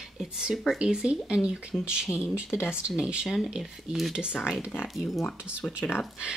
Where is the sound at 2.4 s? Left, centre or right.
Left.